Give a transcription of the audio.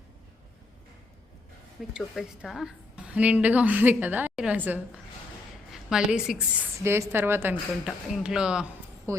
మీకు చూపిస్తా. నిండుగా ఉంది కదా ఈరోజు. మళ్ళీ 6 డేస్ తర్వాత అనుకుంటా ఇంట్లో పూజ.